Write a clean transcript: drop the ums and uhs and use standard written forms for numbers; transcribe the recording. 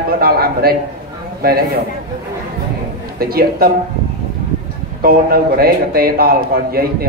មើលដល់អាមេរិកមែនទេញោម? តិចទឹកកូននៅកូរ៉េក៏ទេដល់ ក៏និយាយគ្នា។